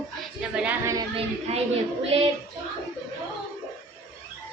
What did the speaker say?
ને રાહાના બેન ખાઈ છે કુલેર.